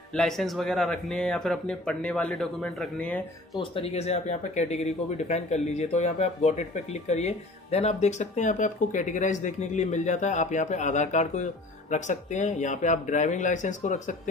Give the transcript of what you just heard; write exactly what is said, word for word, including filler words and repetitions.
Licence वगैरह रखने हैं या फिर अपने पढ़ने वाले डॉक्यूमेंट रखने हैं, तो उस तरीके से आप यहाँ पे कैटेगरी को भी डिफाइन कर लीजिए। तो यहाँ पे आप गॉट it पे क्लिक करिए। Then आप देख सकते हैं यहाँ पे आपको कैटेगराइज देखने के लिए मिल जाता है। आप यहाँ पे आधार कार्ड को रख सकते हैं, यहाँ पे आप ड्राइविंग लाइसेंस को रख सकते हैं।